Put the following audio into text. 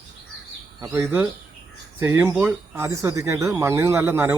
അപ്പോൾ ഇത് ചെയ്യുമ്പോൾ ആദ്യം ശ്രദ്ധിക്കേണ്ടത് മണ്ണിന് നല്ല നനവ്.